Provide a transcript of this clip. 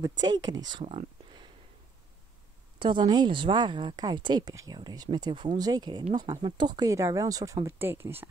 Betekenis gewoon. Terwijl het een hele zware KUT-periode is met heel veel onzekerheden. Nogmaals, maar toch kun je daar wel een soort van betekenis aan.